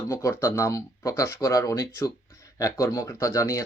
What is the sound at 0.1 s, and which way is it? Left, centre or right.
Speech, left.